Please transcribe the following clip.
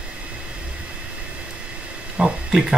Ao clicar